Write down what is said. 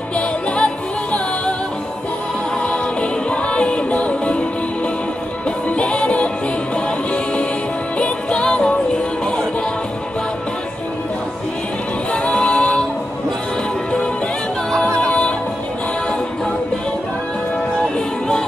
照らすの最愛の日忘れぬ時間にいつかの夢が私の信仰。何度でも何度でも。